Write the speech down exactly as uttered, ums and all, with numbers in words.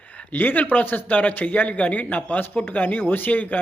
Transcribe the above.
Legal process ద్వారా చెయ్యాలి కానీ నా పాస్పోర్ట్ కానీ ఓసీఐ.